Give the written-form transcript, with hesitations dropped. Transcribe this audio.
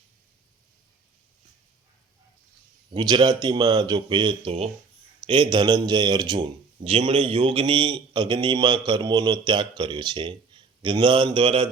ગુજરાતીમાં જો કહીએ તો, એ ધનંજય અર્જુન, જેમણે યોગની અગ્નિમાં કર્મોનો ત્યાગ કર્યો છે, જ્ઞાન દ્વારા.